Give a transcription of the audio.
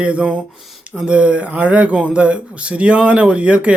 இதுவும் அந்த அழகும் அந்த சரியான ஒரு இயற்கை.